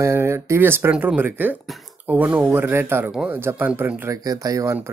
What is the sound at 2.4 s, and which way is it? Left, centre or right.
Speech, right.